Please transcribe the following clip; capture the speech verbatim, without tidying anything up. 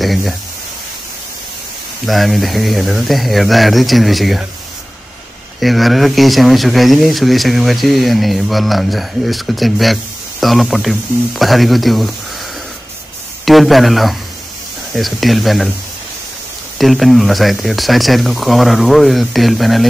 देखिन्छ। दामी देख्यो हेरेर त्यहाँ हेर्दा हेर्दै चेन्ज भइसक्यो। यो गरेर केही समय सुकाइदिने, सुकाइसकेपछि अनि बल्ल हुन्छ। यसको चाहिँ ब्याक तलपट्टि पछाडिको त्यो टेल प्यानल हो, यसको tail panel tail panel होला सायद, यो साइड साइडको कभरहरू हो, यो टेल प्यानलै।